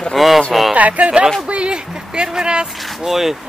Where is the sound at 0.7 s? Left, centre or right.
Right.